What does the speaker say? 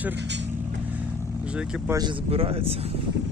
Вже екіпажі збираються.